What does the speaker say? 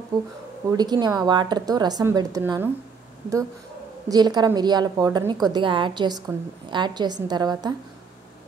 ఉడికిన వాటర్తో రసం పెడుతున్నాను. జీలకర్ర మిరియాల పౌడర్ని కొద్దిగా యాడ్ చేసిన తర్వాత.